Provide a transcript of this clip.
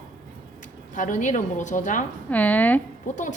다른 이름으로 저장. 네. 보통.